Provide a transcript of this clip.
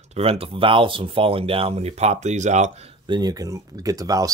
To prevent the valves from falling down when you pop these out, then you can get the valves.